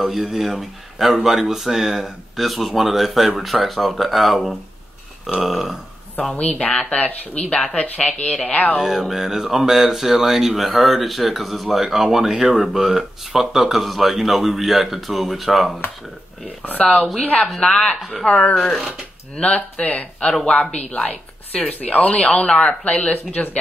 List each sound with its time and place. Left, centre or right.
0.0 s speech: centre
6.3 s a woman's voice: left
8.7 s music: centre
9.1 s speech: centre
16.6 s speech: left
17.6 s a woman's voice: centre
18.5 s speech: centre
19.3 s a woman's voice: left
23.1 s speech: left